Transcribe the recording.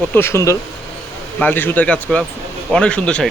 কত সুন্দর মাল্টি সুতার কাজ করা, অনেক সুন্দর শাড়ি।